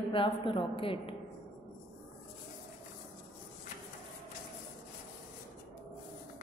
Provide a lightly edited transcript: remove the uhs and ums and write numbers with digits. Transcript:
Aircraft rocket.